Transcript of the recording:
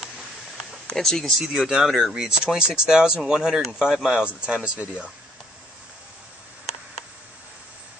And so you can see the odometer, it reads 26,105 miles at the time of this video.